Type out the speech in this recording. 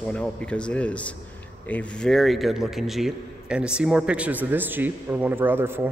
One out because it is a very good looking Jeep. And to see more pictures of this Jeep or one of our other